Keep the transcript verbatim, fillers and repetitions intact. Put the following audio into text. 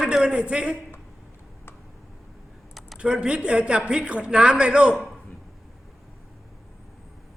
ดูหน่อยสิ ชวนพิษเออจับพิษกดน้ำเลยลูก